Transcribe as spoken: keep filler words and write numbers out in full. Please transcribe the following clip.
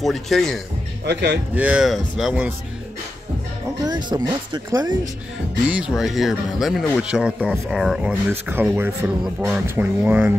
forty K in. Okay. Yeah, so that one's okay. So mustard clays. These right here, man. Let me know what y'all thoughts are on this colorway for the LeBron twenty-one.